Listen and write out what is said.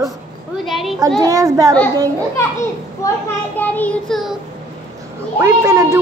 Ooh, Daddy, A dance battle, gang. Look at this Fortnite, Daddy, YouTube. We finna do.